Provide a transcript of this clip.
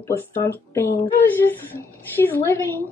Was something. It was just, she's living.